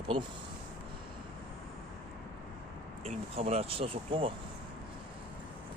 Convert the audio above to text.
Yapalım. Elimi kamera açısına soktum ama.